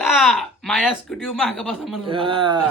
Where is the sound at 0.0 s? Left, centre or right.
Centre.